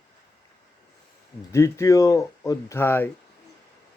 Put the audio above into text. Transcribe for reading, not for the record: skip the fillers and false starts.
দ্বিতীয় অধ্যায়।